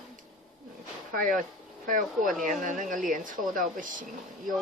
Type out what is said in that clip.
快要过年了，那个脸臭到不行，有。